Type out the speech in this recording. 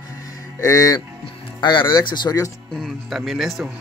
Agarré de accesorios también esto.